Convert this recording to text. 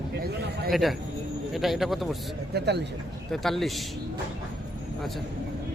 এটা এটা এটা কত পড়ছে? 43। 43। আচ্ছা।